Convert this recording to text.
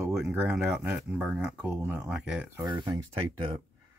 It wouldn't ground out nothing, burn out coil, nothing like that. So everything's taped up.